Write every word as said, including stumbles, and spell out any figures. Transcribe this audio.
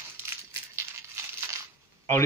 Alors,